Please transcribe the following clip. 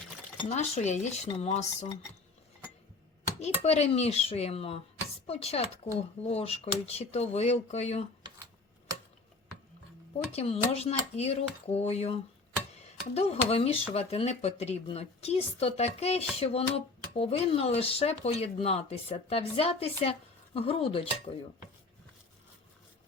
Нашу яєчну масу. І перемішуємо спочатку ложкою чи то вилкою, потім можна і рукою. Довго вимішувати не потрібно. Тісто таке, що воно повинно лише поєднатися та взятися грудочкою.